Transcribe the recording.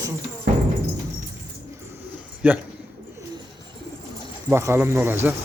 Gel. Bakalım ne olacak.